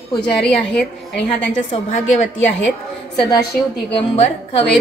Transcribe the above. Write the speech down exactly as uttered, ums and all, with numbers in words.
पुजारी आहेत आणि ह्या त्यांच्या सौभाग्यवती आहेत सदाशिव दिगंबर खवे.